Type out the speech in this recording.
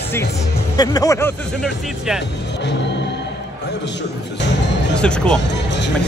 Seats. And no one else is in their seats yet. I have a certain physique. This looks cool.